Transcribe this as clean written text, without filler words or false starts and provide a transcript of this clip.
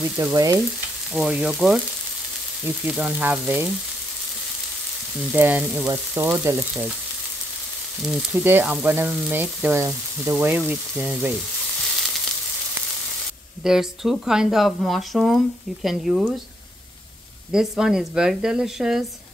With the whey or yogurt if you don't have whey. And then it was so delicious. And today I'm gonna make the whey with whey. There's two kind of mushroom you can use. This one is very delicious.